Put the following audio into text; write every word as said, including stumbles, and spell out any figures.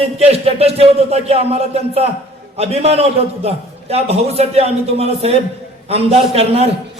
इतके स्टेटस ठेवत होता की आम्हाला त्यांचा अभिमान वाटत होता. त्या भाऊसाठी आम्ही तुम्हाला साहेब आमदार करणार.